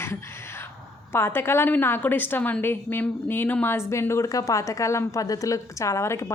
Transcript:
పాతకాలానివి నాకు కూడా ఇష్టం అండి. నేను మా హస్బెండ్ కూడా పాతకాలం పద్ధతులు చాలా వరకు.